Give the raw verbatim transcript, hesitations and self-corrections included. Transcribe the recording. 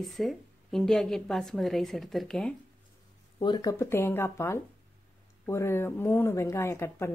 Rice India Gate basmati rice எடுத்திருக்கேன். ஒரு cup தேங்காய் பால், ஒரு மூணு வெங்காயம் கட் பண்ண.